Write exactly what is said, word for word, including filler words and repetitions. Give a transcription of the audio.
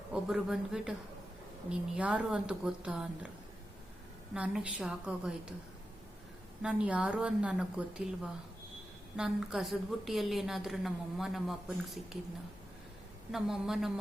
ಒಬ್ಬರು ಬಂದ್ಬಿಟ್ಟು ನೀನು ಯಾರು ಅಂತ ಗೊತ್ತಾ ಅಂದರು. ನನಗೆ ಶಾಕ್ ಆಗೋಯ್ತು. ನಾನು ಯಾರು ಅಂತ ನನಗೆ ಗೊತ್ತಿಲ್ವಾ? ನಾನು ಕಸದ ಬುಟ್ಟಿಯಲ್ಲಿ ಏನಾದರೂ ನಮ್ಮಮ್ಮ ನಮ್ಮ ಅಪ್ಪನಿಗೆ ಸಿಕ್ಕಿದ್ನ? ನಮ್ಮಮ್ಮ ನಮ್ಮ.